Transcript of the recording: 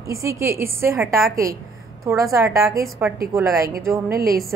इसी के इससे हटा के, थोड़ा सा हटा के इस पट्टी को लगाएंगे जो हमने लेस।